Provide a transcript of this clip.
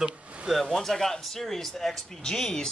The ones I got in series, the XPGs,